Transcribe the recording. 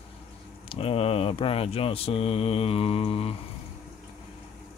Brian Johnson.